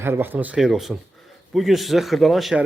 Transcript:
Hər vaxtınız xeyir olsun. Bu gün sizə Xırdalan şəhəri.